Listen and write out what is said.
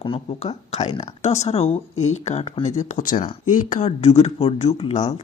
কোনো পোকা খায় না। তাছাড়াও এই কাঠ পানিতে পচে না। এই কাঠ যুগের পর যুগ লাল।